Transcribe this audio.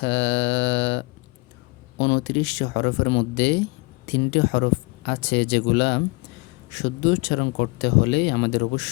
29টি হরফের মধ্যে তিনটি হরফ আছে যেগুলা শুদ্ধ উচ্চারণ করতে হলে আমাদের অবশ্যই।